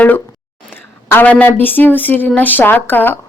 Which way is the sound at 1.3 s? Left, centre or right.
Left.